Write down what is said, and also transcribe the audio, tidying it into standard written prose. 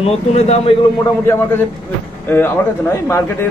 নতুনের দাম এগুলো মোটামুটি আমার কাছে নয়, মার্কেটে।